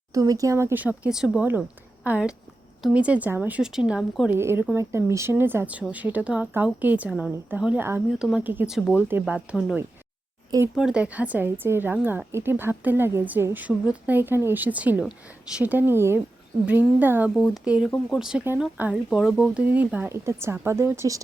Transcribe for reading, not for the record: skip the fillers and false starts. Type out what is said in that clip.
তুমি কি আমাকে সব কিছু বলো? আর তুমি যে জামাই ষষ্ঠীর নাম করে এরকম একটা মিশনে যাচ্ছ সেটা তো কাউকেই জানাওনি, তাহলে আমিও তোমাকে কিছু বলতে বাধ্য নই। এরপর দেখা যায় যে রাঙা এটি ভাবতে লাগে যে সুব্রতদা এখানে এসেছিল, সেটা নিয়ে বৃন্দা বৌদিতে এরকম করছে কেন, আর বড় বৌদি বা এটা চাপা দেওয়ার চেষ্টা।